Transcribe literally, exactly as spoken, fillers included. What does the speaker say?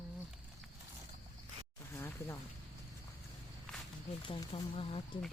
หาพี่น้อง ต่างคนต่างทำมาหากิน.